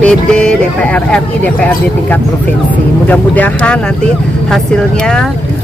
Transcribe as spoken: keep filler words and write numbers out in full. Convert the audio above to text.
P D, D P R R I, D P R D tingkat provinsi. Mudah-mudahan nanti hasilnya.